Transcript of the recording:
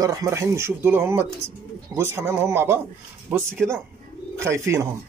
الرحمن الرحيم. نشوف دول هم جوز حمام هم مع بعض. بص كده خايفين هم.